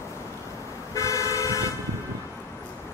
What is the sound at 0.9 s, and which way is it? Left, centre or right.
Vehicle, left.